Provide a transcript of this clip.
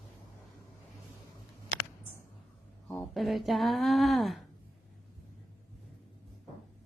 ห่อไปเลยจ้า